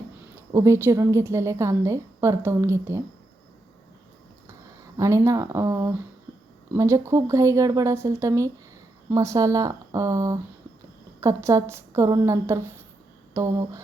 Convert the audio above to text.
उभे चिरून घेतलेले कांदे परतवून घेते. आणि ना म्हणजे खूप घाई गडबड असेल तर मी मसाला कच्चाच करून नंतर तो.